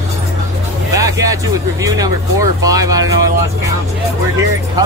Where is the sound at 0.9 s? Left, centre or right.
Centre.